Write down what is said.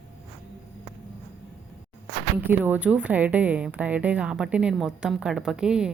ఇంక ఈరోజు ఫ్రైడే కాబట్టి నేను మొత్తం కడపకి.